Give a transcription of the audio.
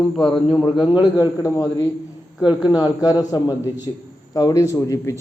പറഞ്ഞു, മൃഗങ്ങൾ കേൾക്കണ മാതിരി കേൾക്കുന്ന ആൾക്കാരെ സംബന്ധിച്ച് അവിടെയും സൂചിപ്പിച്ചു.